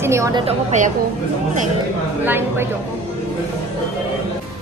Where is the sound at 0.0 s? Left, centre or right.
Centre.